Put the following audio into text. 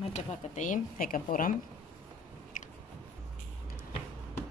மற்ற பக்கத்தையும் தைக்க போகிறோம்.